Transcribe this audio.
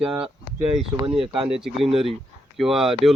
त्या त्या हिशोबाने कांद्याची ग्रीनरी किंवा.